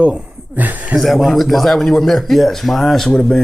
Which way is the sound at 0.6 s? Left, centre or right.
Right.